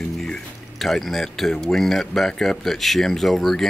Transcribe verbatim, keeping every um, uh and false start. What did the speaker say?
And you tighten that uh, wing nut back up, that shim's over again.